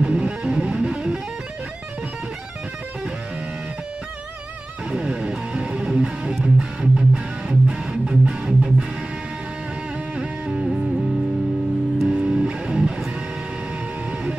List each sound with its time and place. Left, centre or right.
0.0 s music: centre
4.9 s music: centre
10.1 s music: centre
12.1 s music: centre